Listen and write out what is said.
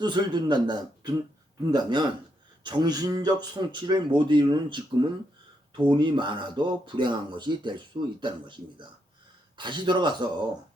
뜻을 둔다면 정신적 성취를 못 이루는 직금은 돈이 많아도 불행한 것이 될 수 있다는 것입니다. 다시 돌아가서.